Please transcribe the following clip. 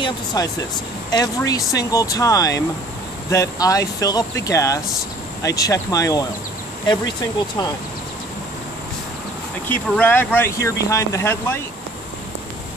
Emphasize this. Every single time that I fill up the gas, I check my oil. Every single time. I keep a rag right here behind the headlight.